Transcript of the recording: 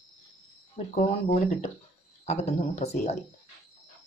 ഒരു കോൺ പോലെ കിട്ടും. അകത്തുനിന്ന് പ്രസ് ചെയ്യുക ആദ്യം.